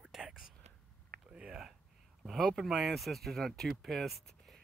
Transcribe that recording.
Vortex. But yeah, I'm hoping my ancestors aren't too pissed.